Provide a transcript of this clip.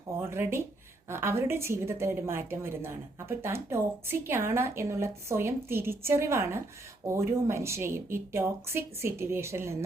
Already അവരുടെ ജീവിതത്തിനൊരു മാറ്റം വരുന്നതാണ്. അപ്പോൾ താൻ ടോക്സിക് ആണ് എന്നുള്ള സ്വയം തിരിച്ചറിവാണ് ഓരോ മനുഷ്യരെയും ഈ ടോക്സിക് സിറ്റുവേഷനിൽ നിന്ന്.